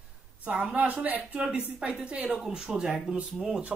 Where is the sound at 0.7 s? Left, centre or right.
Right.